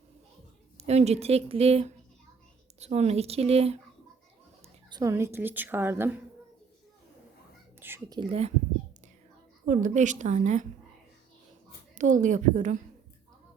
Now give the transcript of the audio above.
Önce tekli, sonra ikili, sonra ikili çıkardım. Şu şekilde. Burada 5 tane dolgu yapıyorum.